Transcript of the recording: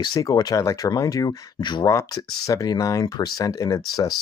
Sequel, which I'd like to remind you, dropped 79% in its